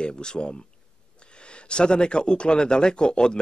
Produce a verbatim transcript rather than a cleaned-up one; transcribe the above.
Svom. Sada neka uklone daleko od